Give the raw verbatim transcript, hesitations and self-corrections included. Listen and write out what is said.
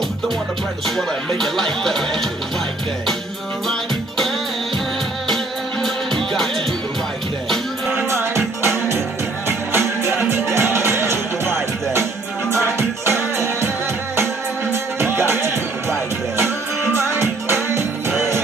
Throw on a brand new sweater and make your life better and do the right thing. You got to do the right thing. Do the right thing. You got to do the right thing.